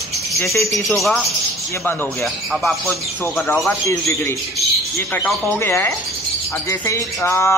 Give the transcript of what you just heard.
जैसे ही 30 होगा ये बंद हो गया। अब आपको शो कर रहा होगा 30 डिग्री, ये कट ऑफ हो गया है। अब जैसे ही